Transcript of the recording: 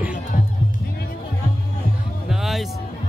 Nice.